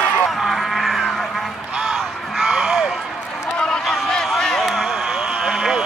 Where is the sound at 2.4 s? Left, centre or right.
Centre.